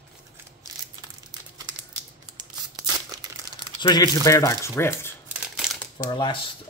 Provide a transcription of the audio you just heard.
So as you get to the Paradox Rift for our last